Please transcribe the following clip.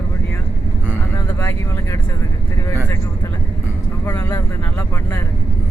புண்ணியம். அதான் அந்த பாக்கியமெல்லாம் கிடச்சதுங்க திருவேணி சங்கமத்தில். ரொம்ப நல்லா இருந்தது, நல்லா பண்ணார்.